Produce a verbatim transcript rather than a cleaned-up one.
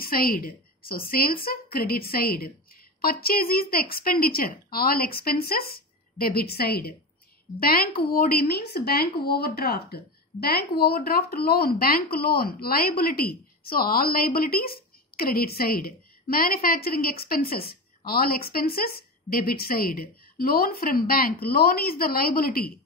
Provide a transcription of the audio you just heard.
Side. So sales credit side. Purchase is the expenditure, all expenses debit side. Bank O D means bank overdraft. Bank overdraft loan, bank loan, liability. So all liabilities credit side. Manufacturing expenses, all expenses debit side. Loan from bank, loan is the liability.